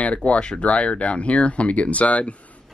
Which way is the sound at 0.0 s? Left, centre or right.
Left.